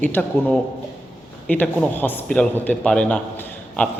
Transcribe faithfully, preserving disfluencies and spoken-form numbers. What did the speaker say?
এটা কোনো এটা কোনো হসপিটাল হতে পারে না। আপনি।